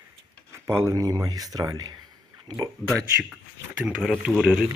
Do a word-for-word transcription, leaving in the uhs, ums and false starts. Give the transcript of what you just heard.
В паливній магістралі. Бо датчик температури.